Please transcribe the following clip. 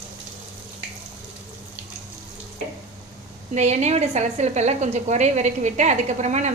இந்த எண்ணெயோட சலசலப்பெல்லாம் கொஞ்சம் குறைய வரைக்கும் விட்டு அதுக்கப்புறமா நம்ம